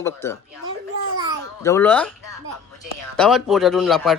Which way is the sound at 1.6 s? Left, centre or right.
Centre.